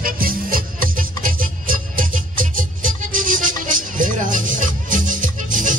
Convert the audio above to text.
Era.